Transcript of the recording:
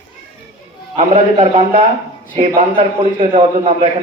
আমরা যে তার বান্দা, সেই বান্দার পরিচয় দেওয়ার জন্য আমরা এখানে।